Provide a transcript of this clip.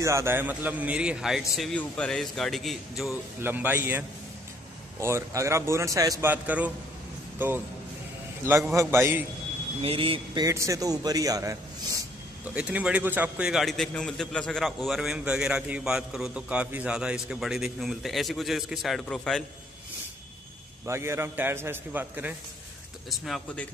ज़्यादा है, मतलब मेरी हाइट से भी ऊपर है इस गाड़ी की जो लंबाई है। और अगर आप बोनट साइज बात करो तो लगभग भाई मेरी पेट से तो ऊपर ही आ रहा है। तो इतनी बड़ी कुछ आपको ये गाड़ी देखने को मिलती है। प्लस अगर आप ओवरवेम वगैरह की भी बात करो तो काफ़ी ज़्यादा इसके बड़े देखने को मिलते हैं। ऐसी कुछ है इसकी साइड प्रोफाइल। बाकी अगर हम टायर साइज़ की बात करें तो इसमें आपको देखने